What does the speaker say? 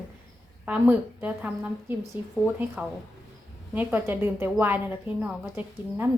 ปลาหมึกจะทำน้ำจิ้มซีฟู้ดให้เขา เนี่ยก็จะดื่มแต่ไวน์นั่นแหละพี่น้องก็จะกินน้ำ